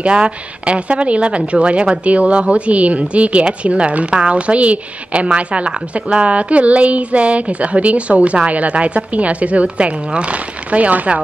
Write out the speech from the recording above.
而家7-Eleven 做緊一個 deal 咯，好似唔知幾多錢兩包，所以買晒藍色啦，跟住 Lay's 咧，其實佢都已經掃晒㗎啦，但係側邊有少少剩咯，所以我就。